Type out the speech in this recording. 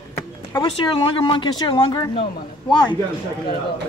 I wish you were longer, Mom. Can I stay longer? No, Mama. Why? You got to check it out.